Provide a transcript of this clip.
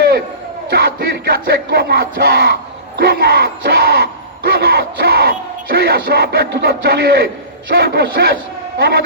জাতির কাছে ক্ষমা চা, ক্ষমা চা, ক্ষমা চা, সেই আশা ব্যর্থতা জানিয়ে সর্বশেষ আমাদের।